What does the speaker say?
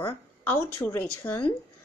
Auto return.